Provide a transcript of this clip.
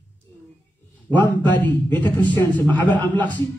One body፣ ቤተ ክርስቲያን ማሕበር ኣምላኽ ሲ።